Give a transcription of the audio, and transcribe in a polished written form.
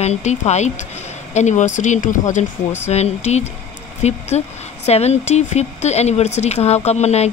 75th anniversary in 2004। 75th anniversary कहाँ कब मनाया?